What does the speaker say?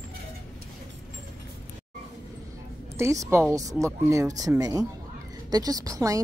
These bowls look new to me. They're just plain.